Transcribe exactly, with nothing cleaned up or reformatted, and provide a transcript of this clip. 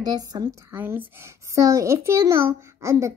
This sometimes. So if you know, on the